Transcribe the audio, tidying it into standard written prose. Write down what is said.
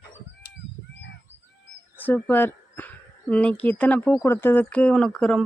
Super. இன்னைக்கு இத்தனை பூ கொடுத்ததுக்கு உனக்கு ரொம்ப.